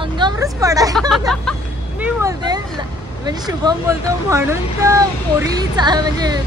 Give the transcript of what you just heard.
अंगावरच पडायला. मी बोलते, म्हणजे शुभम बोलतो म्हणून तर पोरी म्हणजे.